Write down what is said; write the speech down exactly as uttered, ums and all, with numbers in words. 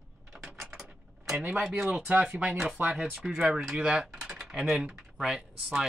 And they might be a little tough. You might need a flathead screwdriver to do that. And then, right, slide.